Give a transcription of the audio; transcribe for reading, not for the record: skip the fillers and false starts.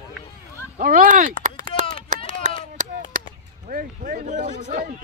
All right. Good job, good job. Play, play, Will, play.